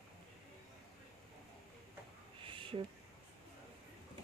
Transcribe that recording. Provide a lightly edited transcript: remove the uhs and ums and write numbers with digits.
ชึบ